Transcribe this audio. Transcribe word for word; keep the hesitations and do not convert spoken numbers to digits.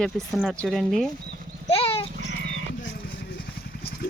చేపిస్తున్నారు చూడండి.